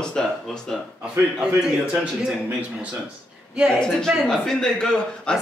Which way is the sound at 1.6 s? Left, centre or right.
Centre.